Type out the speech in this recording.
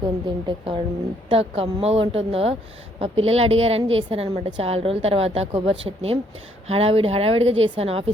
తింటే ఎంత కమ్మగా ఉంటుందో. మా పిల్లలు అడిగారని చేశాను అనమాట. చాలా రోజుల తర్వాత కొబ్బరి చట్నీ హడావిడి హడావిడిగా చేశాను. ఆఫీస్.